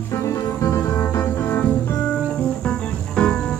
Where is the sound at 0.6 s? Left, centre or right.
Left.